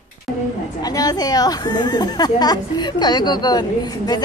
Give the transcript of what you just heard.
안녕하세요. 결국은.